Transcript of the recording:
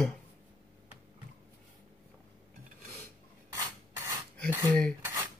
اتاي.